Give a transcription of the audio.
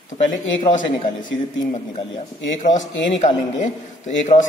तो पहले ए क्रॉस ए निकालिए, सीधे तीन मत निकालिए आप। ए क्रॉस ए निकालेंगे तो ए क्रॉस।